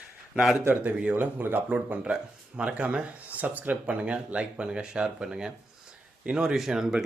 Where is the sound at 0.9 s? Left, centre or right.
Right.